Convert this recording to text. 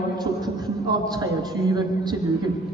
2023. Tillykke.